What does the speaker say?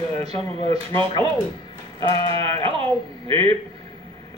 Some of us smoke. Hello. Hello. Yep.